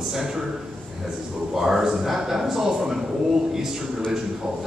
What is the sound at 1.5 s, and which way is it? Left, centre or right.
A man's voice, centre.